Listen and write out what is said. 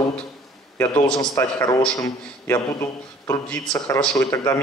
Я должен стать хорошим, я буду трудиться хорошо, и тогда